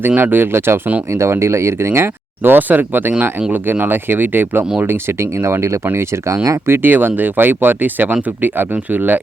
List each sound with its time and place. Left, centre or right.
0.2 s speech: right
6.7 s speech: right